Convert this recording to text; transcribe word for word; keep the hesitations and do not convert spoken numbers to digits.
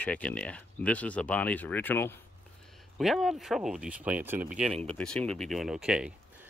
Check in there. This is the Bonnie's Original. We had a lot of trouble with these plants in the beginning, but they seem to be doing okay.